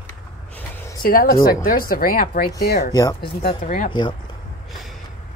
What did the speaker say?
See, that looks like there's the ramp right there. Yep. Isn't that the ramp? Yep.